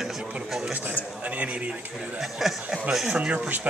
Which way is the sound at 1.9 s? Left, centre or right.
Centre.